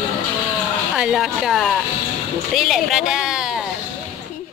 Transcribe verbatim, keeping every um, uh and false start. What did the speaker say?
Alah, kak. Relax, brother.